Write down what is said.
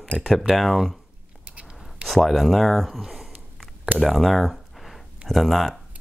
They tip down, slide in there, go down there, and then that